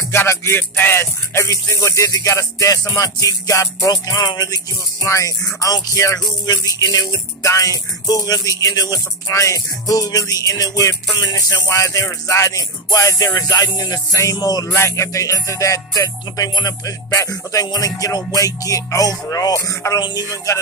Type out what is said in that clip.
Gotta get past. Every single digit got a stash on my teeth got broke. I don't really give a flying. I don't care who really in it with dying, who really in it with supplying, who really in it with premonition. Why is they residing? Why is they residing in the same old lack? If they enter that threat, don't they wanna push back? Don't they wanna get away, get over all? I don't even gotta.